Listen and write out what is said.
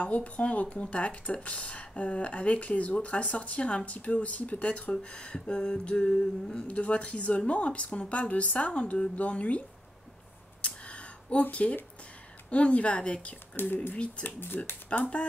Reprendre contact avec les autres, à sortir un petit peu aussi peut-être de votre isolement, hein, puisqu'on nous parle de ça, hein, d'ennui. Ok, on y va avec le 8 de Pentacle.